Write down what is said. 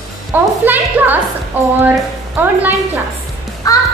Offline class or online class?